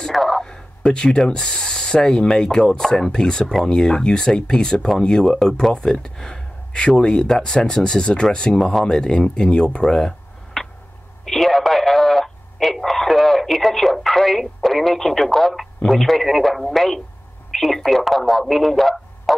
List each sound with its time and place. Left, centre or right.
0.0 s speech: centre
11.2 s radio: centre
15.9 s speech: centre